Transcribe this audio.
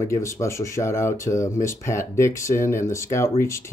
To give a special shout out to Miss Pat Dixon and the Scoutreach